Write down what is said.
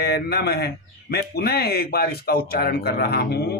नमः। मैं पुनः एक बार इसका उच्चारण कर रहा हूं।